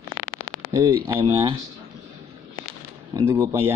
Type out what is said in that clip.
Hey, ayaw mo na? Madugo pa yan.